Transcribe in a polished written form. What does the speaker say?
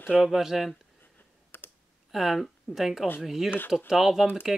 Betrouwbaar zijn. En ik denk als we hier het totaal van bekijken.